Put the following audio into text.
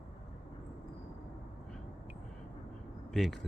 Piękny.